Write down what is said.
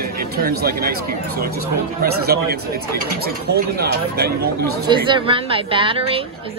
It turns like an ice cube, so it just presses up against it. It keeps it cold enough that you won't lose the screen. Is it run by battery? Is